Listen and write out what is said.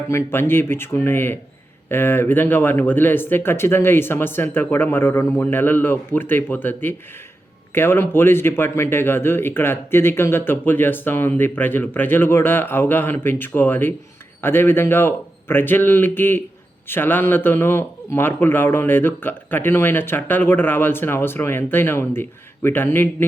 పని చేయించుకునే విధంగా వారిని వదిలేస్తే ఖచ్చితంగా ఈ సమస్య అంతా కూడా మరో 2-3 నెలల్లో పూర్తయిపోతుంది. కేవలం పోలీస్ డిపార్ట్మెంటే కాదు, ఇక్కడ అత్యధికంగా తప్పులు చేస్తూ ఉంది ప్రజలు. ప్రజలు కూడా అవగాహన పెంచుకోవాలి. అదేవిధంగా ప్రజలకి చలాన్లతోనూ మార్పులు రావడం లేదు, కఠినమైన చట్టాలు కూడా రావాల్సిన అవసరం ఎంతైనా ఉంది. వీటన్నింటినీ.